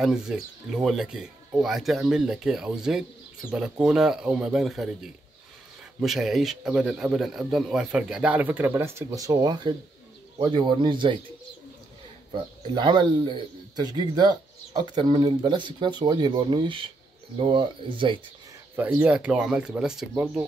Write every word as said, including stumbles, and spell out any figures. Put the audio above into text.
عن الزيت اللي هو اللاكيه. اوعى تعمل لاكيه أو زيت في بلكونة أو مباني خارجية، مش هيعيش ابدا ابدا ابدا وهيفرجع. ده على فكرة بلاستيك بس هو واخد وجه ورنيش زيتي، فاللي عمل التشقيق ده أكتر من البلاستيك نفسه وجه الورنيش اللي هو الزيتي. فاياك لو عملت بلاستيك برضو.